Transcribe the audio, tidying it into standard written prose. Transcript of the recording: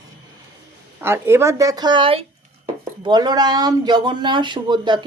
আর এবার দেখাই বলরাম, জগন্নাথ, সুভদ্রাকে।